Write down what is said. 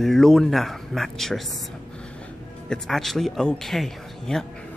Luna mattress. It's actually okay. Yep.